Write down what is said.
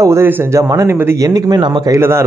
உதவி செஞ்சா மன நிம்மதி என்னைக்குமே நம்ம கையில தான்.